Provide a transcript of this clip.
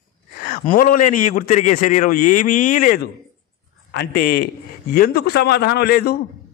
మూలం లేని ఈ గుర్తిరిగే శరీరం ఏమీ లేదు అంటే ఎందుకు సమాధానం లేదు?